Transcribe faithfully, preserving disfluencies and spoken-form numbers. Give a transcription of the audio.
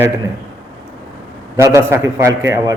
ന് ദാദാ സാഹിബ് ഫാൽക്കെ അവാർഡ്.